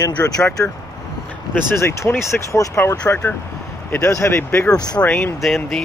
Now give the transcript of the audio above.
Mahindra tractor. This is a 26 horsepower tractor. It does have a bigger frame than the